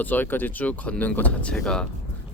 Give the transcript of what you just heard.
저기까지 쭉 걷는 것 자체가.